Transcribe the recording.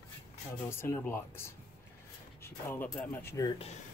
Are those cinder blocks. She piled up that much dirt.